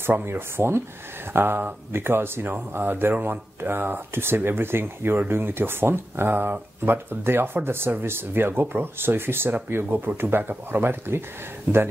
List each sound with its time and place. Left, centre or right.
0.0 s speech: right